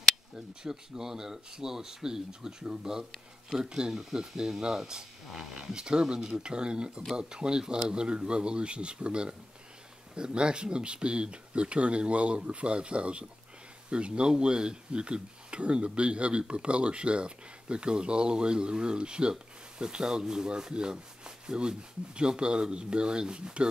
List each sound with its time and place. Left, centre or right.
0.7 s speech: centre